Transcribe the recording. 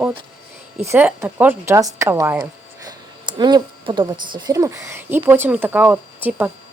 От. І це також Just Kawaii. Мені подобається ця фірма. І потім така от, типа.